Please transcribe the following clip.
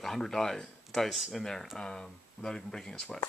100 dice in there without even breaking a sweat.